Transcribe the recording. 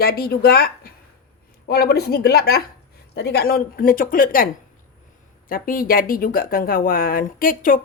Jadi juga. Walaupun di sini gelap dah. Tadi Kak Noh kena coklat kan. Tapi jadi juga kan kawan. Kek coklat.